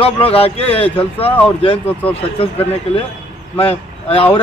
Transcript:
सब लोग आके ये जलसा और जयंतोत्सव सक्सेस करने के लिए मैं और।